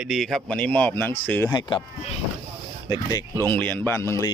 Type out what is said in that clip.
ดีครับวันนี้มอบหนังสือให้กับ เด็กๆ โรงเรียนบ้านเมืองลี